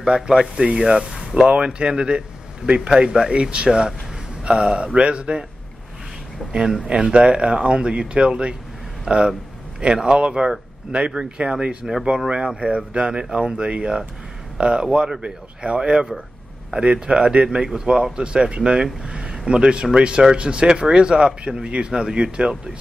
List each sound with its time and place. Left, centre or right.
0.0 s speech: right
1.5 s speech: right
2.9 s speech: right
6.5 s speech: centre
6.9 s speech: right
11.8 s speech: centre
12.3 s speech: right
12.5 s speech: right
17.0 s speech: right